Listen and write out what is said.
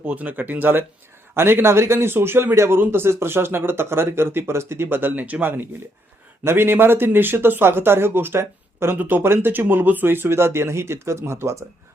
पोहोचणं कठीण झालंय. अनेक नागरिकांनी सोशल मीडियावरून तसेच प्रशासनाकडे तक्रारी करत ही परिस्थिती बदलण्याची मागणी केली आहे. नवीन इमारती निश्चितच स्वागतार्ह गोष्ट आहे, परंतु तोपर्यंतची मूलभूत सोयीसुविधा देणंही तितकंच महत्वाचं आहे.